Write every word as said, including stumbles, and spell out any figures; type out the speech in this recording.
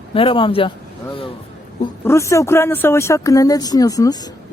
Merhaba amca. Merhaba. Rusya-Ukrayna savaşı hakkında ne düşünüyorsunuz?